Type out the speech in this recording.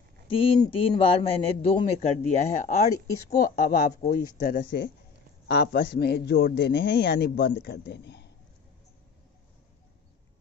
तीन तीन बार मैंने दो में कर दिया है और इसको अब आपको इस तरह से आपस में जोड़ देने हैं, यानी बंद कर देने हैं।